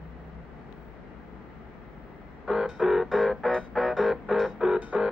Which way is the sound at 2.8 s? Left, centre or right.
Centre.